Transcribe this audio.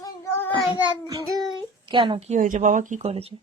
কেন, কি হয়েছে? বাবা কি করেছে?